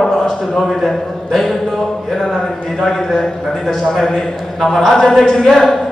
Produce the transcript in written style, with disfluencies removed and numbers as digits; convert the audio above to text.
ಅಷ್ಟು ನೋವಿದೆ. ದಯವಿಟ್ಟು ಏನನ್ನ ನಿಮ್ಗೆ ಇದಾಗಿದ್ರೆ ನನ್ನಿಂದ ಕ್ಷಮೆ ಇರಲಿ. ನಮ್ಮ ರಾಜ್ಯಾಧ್ಯಕ್ಷರಿಗೆ.